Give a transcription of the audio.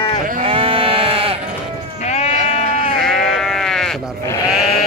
نعرفوا.